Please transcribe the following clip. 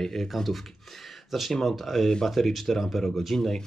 Kantówki. Zaczniemy od baterii 4 Ah.